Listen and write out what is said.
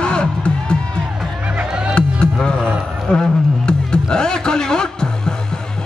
ए कली उठ।